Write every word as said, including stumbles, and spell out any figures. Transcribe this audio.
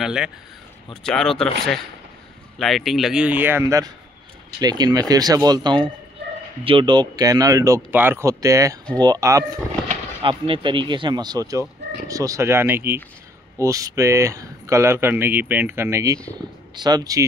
है और चारों तरफ से लाइटिंग लगी हुई है अंदर। लेकिन मैं फिर से बोलता हूँ, जो dog kennel, dog park होते हैं वो आप अपने तरीके से मत सोचो उसको सजाने की, उस पर कलर करने की, पेंट करने की, सब चीज़।